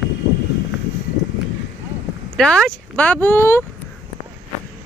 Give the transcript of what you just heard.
Raj Babu.